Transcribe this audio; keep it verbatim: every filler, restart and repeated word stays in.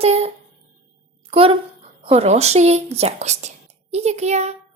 Корм хорошої якості. І як я.